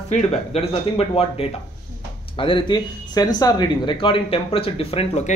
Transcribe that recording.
Feedback, that is nothing but what? Data. ಅದೇ ರೀತಿ sensor reading, recording temperature different location.